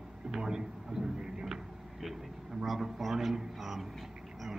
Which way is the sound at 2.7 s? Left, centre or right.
Centre.